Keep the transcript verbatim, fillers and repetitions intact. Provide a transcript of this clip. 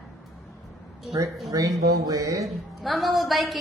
Ra- rainbow with Mama will buy cake.